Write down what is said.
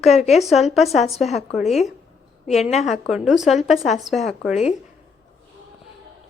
ಕುಕ್ಕರ್ಗೆ ಸ್ವಲ್ಪ ಸಾಸಿವೆ ಹಾಕ್ಕೊಳ್ಳಿ. ಎಣ್ಣೆ ಹಾಕ್ಕೊಂಡು ಸ್ವಲ್ಪ ಸಾಸಿವೆ ಹಾಕ್ಕೊಳ್ಳಿ.